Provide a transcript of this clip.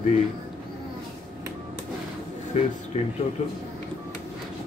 The sales team total.